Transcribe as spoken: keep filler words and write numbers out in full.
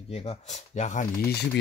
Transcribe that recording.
얘가 약 한 이십.